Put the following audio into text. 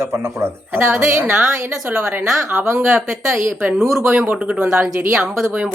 பண்ணக்கூடாது. அதாவது நான் என்ன சொல்ல வரேன்னா, அவங்க பெத்த இப்ப 100 பவன் போட்டுக்கிட்டு வந்தாலும் சரி, 50 பவன்.